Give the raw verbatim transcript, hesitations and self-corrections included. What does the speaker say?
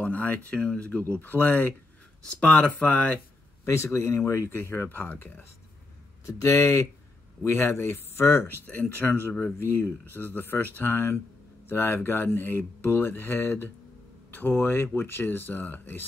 On iTunes, Google Play, Spotify, basically anywhere you could hear a podcast. Today, we have a first in terms of reviews. This is the first time that I have gotten a Bullethead toy, which is uh, a